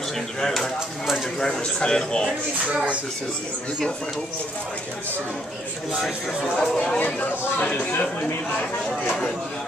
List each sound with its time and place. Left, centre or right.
0.4 s speech: centre
2.7 s speech: right
5.9 s speech: centre
6.5 s speech: centre
7.6 s speech: left